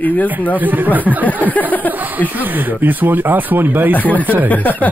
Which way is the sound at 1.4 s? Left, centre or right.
Left.